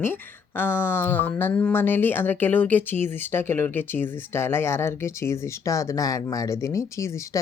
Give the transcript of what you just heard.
ನನ್ನ ಮನೇಲಿ ಅಂದರೆ ಕೆಲವ್ರಿಗೆ ಚೀಸ್ ಇಷ್ಟ, ಕೆಲವ್ರಿಗೆ ಚೀಸ್ ಇಷ್ಟ ಇಲ್ಲ. ಯಾರ್ಯಾರಿಗೆ ಚೀಸ್ ಇಷ್ಟ ಅದನ್ನು ಆ್ಯಡ್ ಮಾಡಿದ್ದೀನಿ. ಚೀಸ್ ಇಷ್ಟ.